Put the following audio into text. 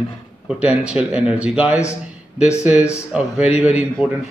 Potential energy. Guys, this is a very, very important.